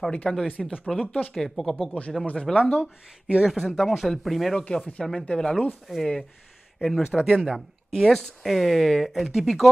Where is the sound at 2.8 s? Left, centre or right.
Right.